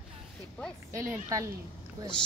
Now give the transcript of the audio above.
Sí, pues. Él es el tal Cueva.